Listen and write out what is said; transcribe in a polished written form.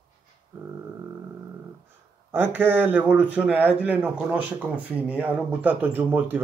Anche l'evoluzione edile non conosce confini, hanno buttato giù molti.